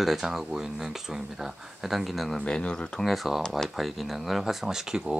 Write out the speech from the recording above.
내장하고 있는 기종입니다. 해당 기능은 메뉴를 통해서 와이파이 기능을 활성화시키고.